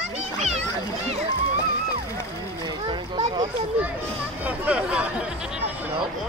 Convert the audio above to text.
Okay, turn and go across. No.